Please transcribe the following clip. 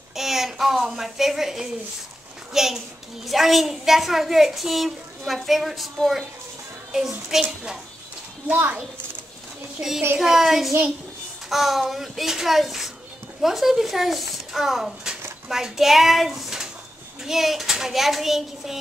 And my favorite is Yankees. I mean, that's my favorite team. My favorite sport is baseball. Why is your favorite team Yankees? Mostly because my dad's a Yankee fan.